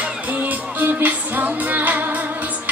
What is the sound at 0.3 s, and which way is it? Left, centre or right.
Music, right.